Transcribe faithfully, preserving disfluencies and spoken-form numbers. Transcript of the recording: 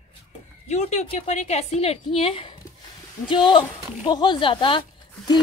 YouTube के ऊपर एक ऐसी लड़की हैं जो बहुत ज़्यादा दिल।